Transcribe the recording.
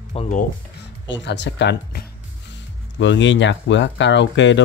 Bằng gỗ, ung thành sắc cạnh. Vừa nghe nhạc vừa hát karaoke.